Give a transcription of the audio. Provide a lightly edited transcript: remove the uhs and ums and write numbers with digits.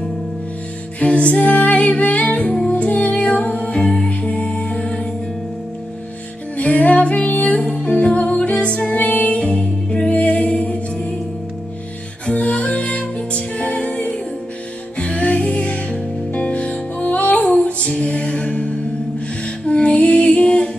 'Cause I've been holding your hand and having you notice me drifting. Oh, let me tell you I am. Oh, tell me.